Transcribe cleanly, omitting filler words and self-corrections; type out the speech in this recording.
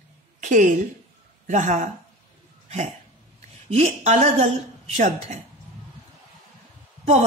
खेल रहा है, ये अलग अलग शब्द हैं।